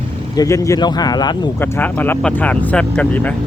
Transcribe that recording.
เดี๋ยวเย็นๆเราหาร้านหมูกระทะมารับประทานแซ่บกันดีไหม